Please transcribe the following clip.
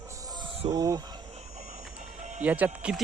So याच्यात किती?